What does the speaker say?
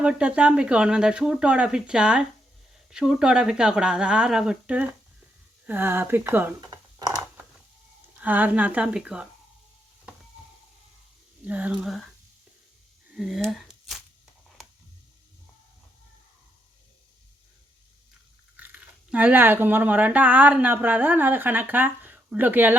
விட்டு தான் பிக்கணும். அந்த சூட்டோட பிச்சால் சூட்டோட பிக்கக்கூடாது, ஆற விட்டு பிக்கணும். ஆறுனா தான் பிக்கணும். பாருங்க, இது நல்லா இருக்கும். முறை முறைன்ட்டு ஆறுனா அப்புறம் தான் அதை கணக்காக உள்ளுக்கு எல்லாம்.